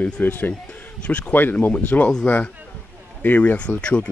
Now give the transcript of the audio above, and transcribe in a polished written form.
In first thing. So it's quiet at the moment. There's a lot of area for the children.